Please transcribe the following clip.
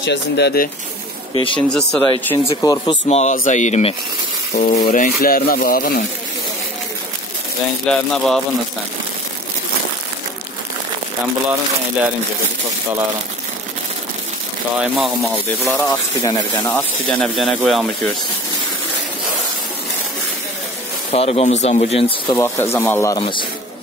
Mərkəzindədir. 5-ci sıra, 2-ci korpus, mağaza 20. O, rənglərinə bax bunun. Rənglərinə bax bunun sən. Sən bunların rənglərini gör, bu koftaların. Qaymaq maldır. Bunları aç bir dənə bir dənə, aç bir dənə bir dənə qoyamı görsün. Kargomuzdan bugün çıxdı bax təzə mallarımız.